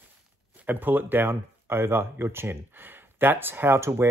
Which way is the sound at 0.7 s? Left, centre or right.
Right.